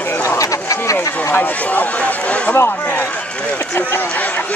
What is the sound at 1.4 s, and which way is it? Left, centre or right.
Speech, left.